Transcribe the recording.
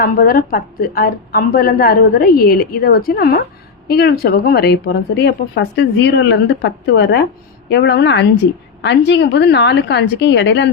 50 வரை 10, 50லேருந்து 60 வரை 7. இதை வச்சு நம்ம நிகழ்வு செவ்வகம் வரைய போகிறோம். சரி, அப்போ ஃபஸ்ட்டு 0லேருந்து 10 வரை எவ்வளோன்னா 5. 5ங்கும் போது 4க்கும் 5க்கும் இடையில.